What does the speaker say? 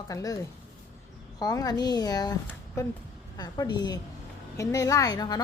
กันเลย ของอันนี้เพิ่นพอดีเห็นในไลน์เนาะค่ะเนาะ